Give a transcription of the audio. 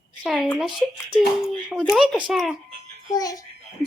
शाळेला सुट्टी. उद्या आहे का शाळा? होय.